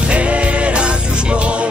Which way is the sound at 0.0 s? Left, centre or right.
Right.